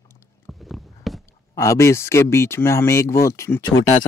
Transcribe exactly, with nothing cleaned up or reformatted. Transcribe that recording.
अब इसके बीच में हमें एक वो छोटा सा।